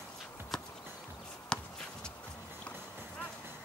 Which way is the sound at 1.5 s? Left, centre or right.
Centre.